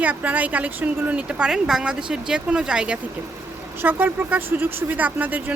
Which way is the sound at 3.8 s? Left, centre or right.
Right.